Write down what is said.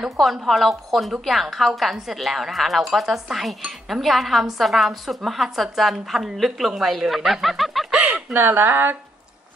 ทุกคนพอเราคนทุกอย่างเข้ากันเสร็จแล้วนะคะ เราก็จะใส่น้ำยาทำสลามสุดมหัศจรรย์พันลึกลงไปเลยนะคะ น่ารัก